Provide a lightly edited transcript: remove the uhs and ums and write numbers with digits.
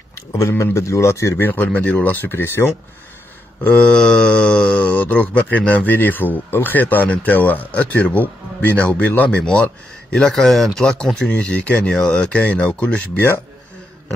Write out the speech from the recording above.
قبل ما نبدلو la turbine، قبل ما نديرو la suppression. دروك باقي لنا نفيريفو الخيطان نتاع التيربو بينه وبين la mémoire. الا كانت la continuité كاينه وكلش bien.